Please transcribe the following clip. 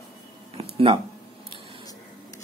Now,